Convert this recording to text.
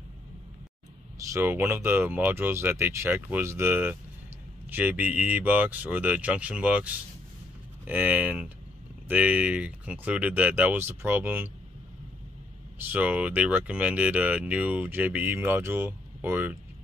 So one of the modules that they checked was the JBE box, or the junction box, and they concluded that that was the problem. So they recommended a new JBE module, or